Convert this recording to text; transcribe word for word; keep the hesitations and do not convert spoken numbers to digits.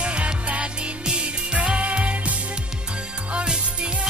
I badly need a friend, or it's the